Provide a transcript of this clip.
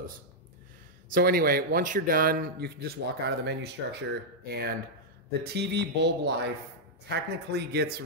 So anyway, once you're done, you can just walk out of the menu structure, and the TV bulb life technically gets